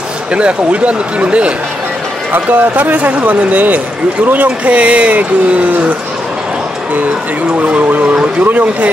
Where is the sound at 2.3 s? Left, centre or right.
Right.